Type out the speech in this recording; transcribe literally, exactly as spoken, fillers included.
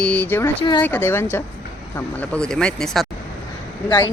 जेवणाची वेळ आहे का देवांच्या? थांब, मला बघू दे. माहीत नाही. सात गाई.